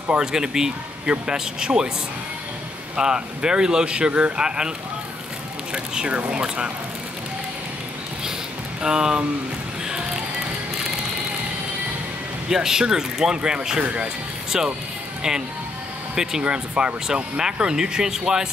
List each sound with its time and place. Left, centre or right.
0.2 s speech: centre
3.0 s speech: centre
8.8 s speech: centre
9.8 s music: centre
12.4 s speech: centre
16.2 s speech: centre